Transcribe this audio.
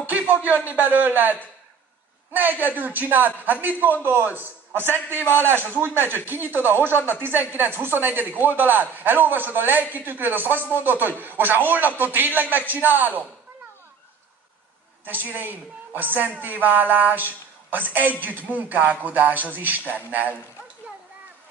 Ki fog jönni belőled? Ne egyedül csináld, hát mit gondolsz? A szenttéválás az úgy megy, hogy kinyitod a Hozsanna 19-21. Oldalát, elolvasod a lelki tükröt, azt mondod, hogy most már holnaptól tényleg megcsinálom. Testvéreim, a szenttéválás az együtt munkálkodás az Istennel.